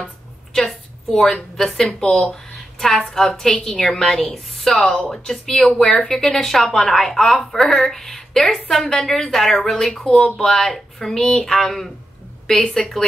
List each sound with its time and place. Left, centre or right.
0.0 s a sound: centre
1.9 s speech: centre
2.5 s a sound: centre
3.2 s speech: centre
9.6 s speech: centre
10.0 s speech: left
10.4 s speech: centre